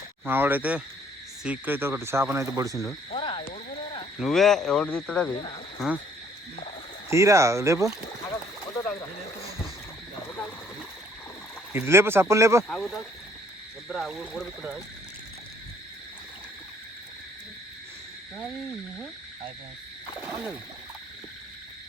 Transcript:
మావాడైతే seek అయితే ఒకటి చేపనైతే పొడిచిండు. నువ్వే ఎవడు తీస్తాడు అది? ఆ? తీరా లేపు, ఇది లేపు, సప్పును లేపు.